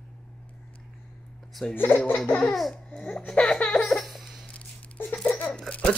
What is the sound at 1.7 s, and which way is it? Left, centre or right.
Speech, left.